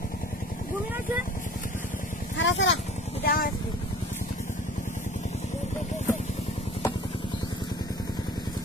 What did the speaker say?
ঘুমিয়ে আছে। সারা সারা এটা আমার।